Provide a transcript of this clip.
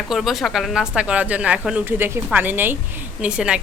করব সকালে নাস্তা করার জন্য। এখন উঠে দেখি পানি নেই নিচে।